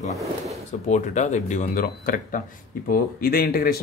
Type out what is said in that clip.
So போட்டுட்டா அது இப்படி வந்துடும், கரெக்டாக? இப்போது இதை இன்டெகிரேஷன்.